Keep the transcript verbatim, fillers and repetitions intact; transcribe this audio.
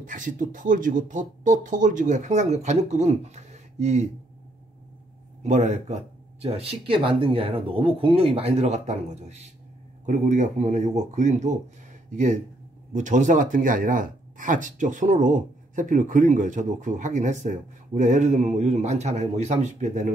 다시 또 턱을 쥐고 또, 또 턱을 쥐고 항상 관용급은 이 뭐랄까 쉽게 만든 게 아니라 너무 공력이 많이 들어갔다는 거죠. 그리고 우리가 보면은 요거 그림도 이게 뭐 전사 같은 게 아니라 다 직접 손으로 세필로 그린 거예요. 저도 그 확인했어요. 우리가 예를 들면 뭐 요즘 많잖아요. 뭐 이십, 삼십 배 되는.